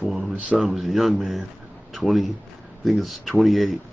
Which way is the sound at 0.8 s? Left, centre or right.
Centre.